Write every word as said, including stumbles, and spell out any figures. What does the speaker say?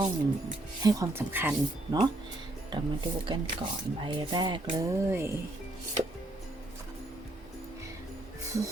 ให้ความสำคัญเนาะ เรามาดูกันก่อนใบแรกเลย